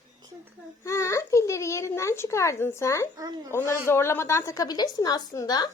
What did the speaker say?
Ha, pilleri yerinden çıkardın sen. Anne. Onları zorlamadan takabilirsin aslında.